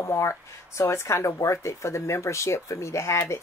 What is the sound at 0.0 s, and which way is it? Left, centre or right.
Speech, left.